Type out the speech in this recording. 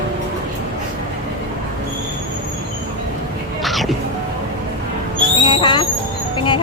เป็นไงคะ เป็นไง